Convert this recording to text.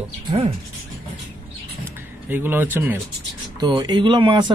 হ্যাঁ, এইগুলো হচ্ছে মেল। তো এইগুলো মাছ।